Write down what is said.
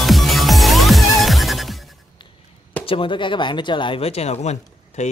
Chào mừng tất cả các bạn đã trở lại với channel của mình. Thì